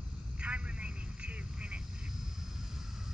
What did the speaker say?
Time remaining 2 minutes.